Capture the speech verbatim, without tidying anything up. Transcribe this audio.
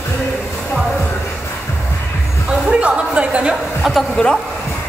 아니, 허리가 안 아프다니까요? 아까 그거랑?